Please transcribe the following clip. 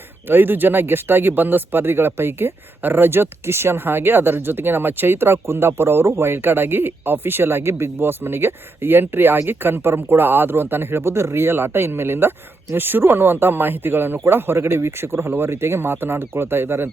ಐದು ಜನ ಗೆಸ್ಟ್ ಆಗಿ ಬಂದ ಸ್ಪರ್ಧಿಗಳ ಪೈಕಿ ರಜತ್, ಕಿಶನ್ ಹಾಗೆ ಅದರ ಜೊತೆಗೆ ನಮ್ಮ ಚೈತ್ರ ಕುಂದಾಪುರ ಅವರು ವೈಲ್ಡ್ ಕಾರ್ಡ್ ಆಗಿ ಅಫಿಷಿಯಲ್ ಆಗಿ ಬಿಗ್ ಬಾಸ್ ಮನೆಗೆ ಎಂಟ್ರಿ ಆಗಿ ಕನ್ಫರ್ಮ್ ಕೂಡ ಆದ್ರು ಅಂತಾನೆ ಹೇಳ್ಬೋದು. ರಿಯಲ್ ಆಟ ಇನ್ಮೇಲಿಂದ ಶುರು ಅನ್ನುವಂಥ ಮಾಹಿತಿಗಳನ್ನು ಕೂಡ ಹೊರಗಡೆ ವೀಕ್ಷಕರು ಹಲವಾರು ರೀತಿಯಾಗಿ ಮಾತನಾಡಿಕೊಳ್ತಾ ಇದ್ದಾರೆ.